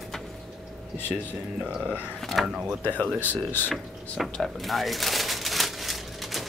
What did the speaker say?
This is in, I don't know what the hell this is. Some type of knife.